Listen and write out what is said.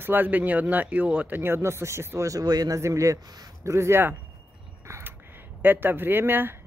Спаслась бы ни одна иота, ни одно существо живое на земле. Друзья, это время.